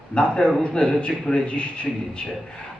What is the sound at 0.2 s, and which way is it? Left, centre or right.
Speech, left.